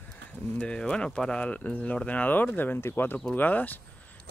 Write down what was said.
Bueno, para el ordenador de 24 pulgadas.